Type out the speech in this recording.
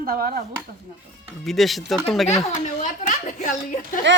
বিদেশে তো তোমরা কেন? মানে ও এত রাতে খালি।